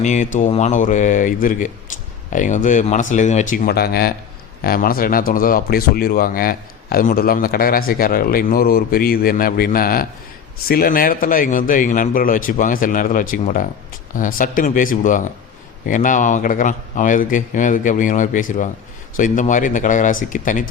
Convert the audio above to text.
தனித்துவமான ஒரு இது இருக்குது. அவங்க வந்து மனசில் எதுவும் வச்சிக்க மாட்டாங்க. மனசில் என்ன தோணுதோ அப்படியே சொல்லிடுவாங்க. அது மட்டும் இல்லாமல் இந்த கடகராசிக்காரர்களில் இன்னொரு ஒரு பெரிய இது என்ன அப்படின்னா, சில நேரத்தில் இவங்க வந்து எங்கள் நண்பர்களை வச்சுப்பாங்க, சில நேரத்தில் வச்சுக்க மாட்டாங்க. சட்டுன்னு பேசி விடுவாங்க. என்ன அவன் கிடக்குறான், அவன் எதுக்கு இவன் எதுக்கு அப்படிங்கிற மாதிரி பேசிடுவாங்க. ஸோ இந்த மாதிரி இந்த கடகராசிக்கு தனித்துவ.